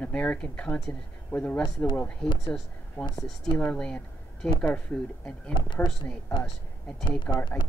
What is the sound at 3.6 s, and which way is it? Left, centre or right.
Speech, centre.